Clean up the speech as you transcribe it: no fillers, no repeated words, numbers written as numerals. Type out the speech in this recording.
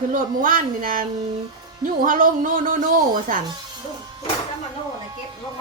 ຂຶ້ນລົດມື້ວານນີ້ນັ້ນ ຍູ້ເຮົາລົງ ໂນ ໂນ ໂນ ວ່າຊັ້ນ. ລູກສຳມະໂນນະເກັບລົງມ